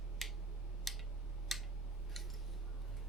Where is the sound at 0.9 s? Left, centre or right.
Centre.